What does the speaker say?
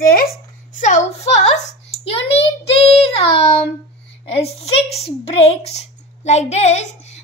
This. So first you need these 6 bricks like this.